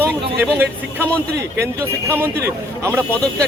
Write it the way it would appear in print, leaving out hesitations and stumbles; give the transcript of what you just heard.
এবং শিক্ষামন্ত্রী, কেন্দ্রীয় শিক্ষামন্ত্রী আমরা পদত্যাগ।